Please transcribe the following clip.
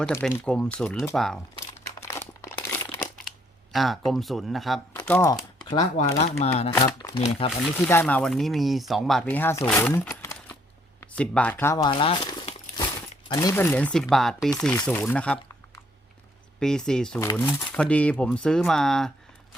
ว่าจะเป็นกรมศุลหรือเปล่า กรมศุลนะครับ ก็คละวาระมานะครับ นี่ครับ อันนี้ที่ได้มาวันนี้มี 2 บาทปี 50 10 บาทคละวาระ อันนี้เป็นเหรียญ10 บาทปี 40 นะครับ ปี 40 พอดีผมซื้อมา